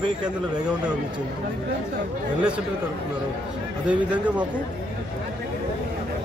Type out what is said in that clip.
కేంద్రాలు వేగవంతంగా అభివృద్ధి చెందుతుంది, వెల్నెస్ సెంటర్ కడుతున్నారు. అదేవిధంగా మాకు.